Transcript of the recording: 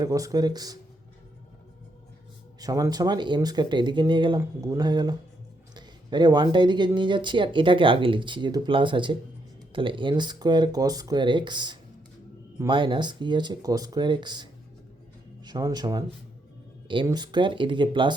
Cos square x সমান সমান M স্কোয়ারটা এদিকে নিয়ে গেলাম, গুণ হয়ে গেল। এবারে ওয়ানটা এদিকে নিয়ে যাচ্ছি আর এটাকে আগে লিখছি, যেহেতু প্লাস আছে। তাহলে n square cos square x minus কী আছে? Cos square x সমান সমান এম স্কোয়ার, এদিকে প্লাস।